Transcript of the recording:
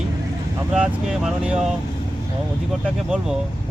আমরা আজকে মাননীয় অধিকর্তাকে বলবো।